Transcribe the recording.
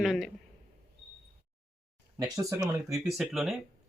ఉంది. నెక్స్ట్ వచ్చేసరికి మనకి three piece set లోనే.